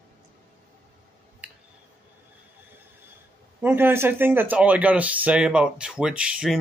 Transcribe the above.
Well, guys, I think that's all I gotta say about Twitch streamers.